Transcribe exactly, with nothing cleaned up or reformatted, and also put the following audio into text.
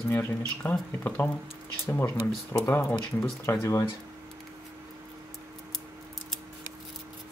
Размер ремешка, и потом часы можно без труда очень быстро одевать.